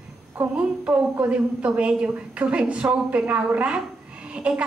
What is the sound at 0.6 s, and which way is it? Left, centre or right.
A woman's voice, right.